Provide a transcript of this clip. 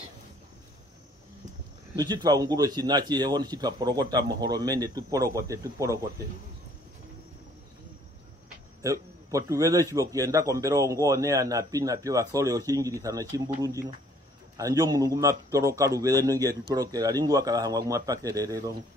Nu tji twa ungura otjiṋa atjihe ho, tji twa porokota mohoromende, tu porokote, tu porokote. Potuveze tjiva okuyenda kombera yongoloneya na pi na pi, ovasore yOtjiingirisa nOtjimburu ndjino. Handje omundu ngu ma toroka oruveze ndwi nge tu torokere, a ri ingwi wa Kazahangwa ngu mwa pakerere ngo.